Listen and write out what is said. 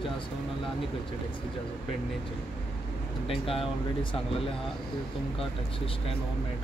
आसूं नाल्यार आनी खंयचे टॅक्सीचे आसूं पेडणेचे, आनी तांकां हांवें ऑलरेडी सांगलेलें आहा की तुमकां टॅक्सी स्टँड हो मेळटा.